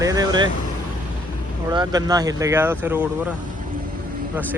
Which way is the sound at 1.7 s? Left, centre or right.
Centre.